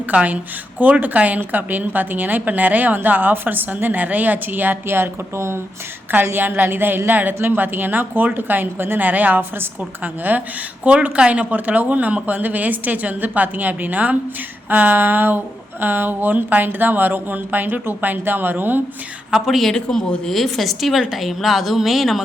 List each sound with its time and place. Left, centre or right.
0.1 s a woman's voice: right
6.3 s a woman's voice: right
14.7 s a sound: right
15.8 s a woman's voice: right
19.3 s a woman's voice: centre
19.7 s a woman's voice: centre